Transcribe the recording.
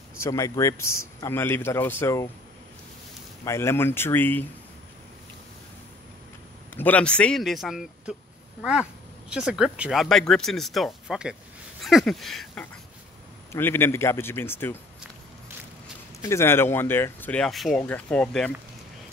So my grapes, I'm gonna leave that also. My lemon tree. But I'm saying this and it's just a grape tree. I'll buy grapes in the store. Fuck it. I'm leaving them the garbage bins too. And there's another one there. So there are four of them.